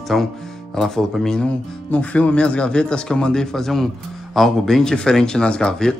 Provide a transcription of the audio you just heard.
Então, ela falou pra mim, não filma minhas gavetas que eu mandei fazer algo bem diferente nas gavetas.